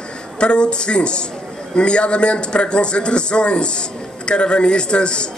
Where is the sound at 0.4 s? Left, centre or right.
Left.